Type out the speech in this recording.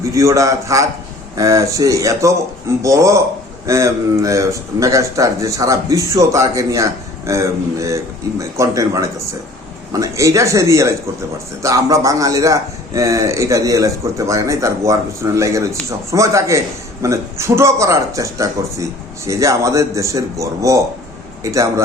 ভিডিওটা থাক, সে এত বড় মেগাস্টার যে সারা বিশ্ব তাকে নিয়ে কন্টেন্ট বানাইতেছে, মানে এইটা সে রিয়েলাইজ করতে পারছে। তো আমরা বাঙালিরা এটা রিয়েলাইজ করতে পারি নাই, তার গোয়ার পিছনে লেগে রয়েছি, সবসময় তাকে মানে ছোট করার চেষ্টা করছি। সে যে আমাদের দেশের গর্ব, এটা আমরা।